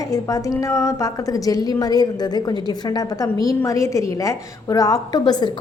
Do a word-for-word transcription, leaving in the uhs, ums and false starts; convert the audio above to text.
இது பார்த்தீங்கன்னா பார்க்கறதுக்கு ஜெல்லி மாதிரியே இருந்தது. கொஞ்சம் டிஃப்ரெண்ட்டாக பார்த்தா மீன் மாதிரியே தெரியல, ஒரு ஆக்டோபஸ் இருக்கும்.